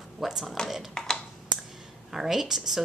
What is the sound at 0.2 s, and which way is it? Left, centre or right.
Speech, centre.